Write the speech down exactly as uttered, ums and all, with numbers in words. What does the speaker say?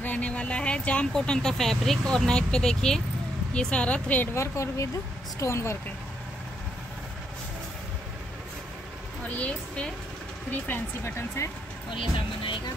रहने वाला है जाम कॉटन का फैब्रिक और नेक पे देखिए ये सारा थ्रेड वर्क और with stone work है। और ये इस पे three fancy buttons है और ये दामन आएगा।